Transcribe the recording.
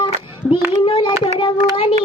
దీనుల దొరవు అని.